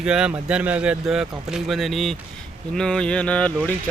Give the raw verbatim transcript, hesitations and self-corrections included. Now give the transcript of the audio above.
ಈಗ ಮಧ್ಯಾಹ್ನ ಮ್ಯಾಗ ಎದ್ದು ಕಂಪ್ನಿಗೆ ಬಂದೇನಿ. ಇನ್ನೂ ಏನು ಲೋಡಿಂಗ್.